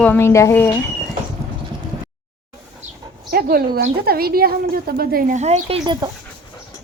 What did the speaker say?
મીંડા હે. એ ગોલું, આમ જોતા વિડિયા હમ જોતા બધાને હાય કહી દેતો.